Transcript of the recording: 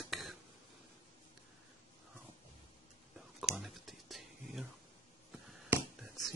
Connect it here. That's